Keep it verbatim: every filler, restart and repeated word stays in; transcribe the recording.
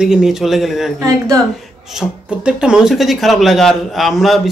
দিকে নিয়ে চলে গেলেন আর কি। একদম। সব প্রত্যেকটা মানুষের কাছেই খারাপ লাগে। আর আমরা।